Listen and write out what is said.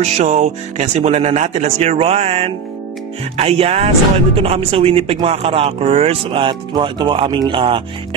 Show. Kaya simulan na natin. Let's get run! Ayan, so andito na kami sa Winnipeg, mga ka-rockers. At ito ang aming